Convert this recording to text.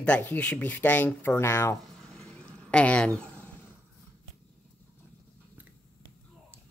That he should be staying for now. And